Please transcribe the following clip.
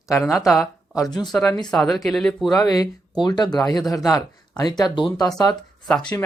कारण आता अर्जुन सरांनी सादर केलेले पुरावे कोर्ट ग्राह्य धरणार आणि त्या 2 तासात साक्षी.